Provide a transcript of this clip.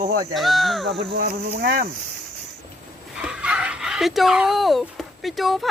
บ่พอใจมันว่าเพิ่นว่าเพิ่นบ่งาม พี่จู พี่จูพ